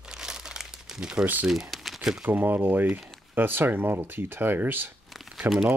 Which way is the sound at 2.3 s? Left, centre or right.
Right.